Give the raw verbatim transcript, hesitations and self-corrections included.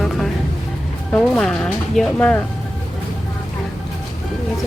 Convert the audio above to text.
นะคะ น้องหมาเยอะมาก นี่จะ